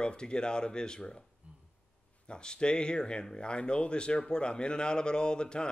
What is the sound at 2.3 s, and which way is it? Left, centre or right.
Speech, left.